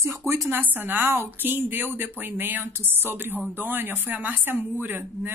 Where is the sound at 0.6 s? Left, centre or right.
Right.